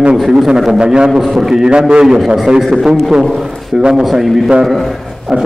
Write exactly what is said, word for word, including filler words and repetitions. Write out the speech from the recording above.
Los que gustan acompañarnos, porque llegando ellos hasta este punto, les vamos a invitar a